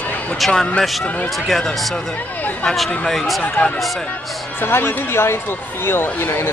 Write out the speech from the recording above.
Would try and mesh them all together so that it actually made some kind of sense. So how do you think the audience will feel, in the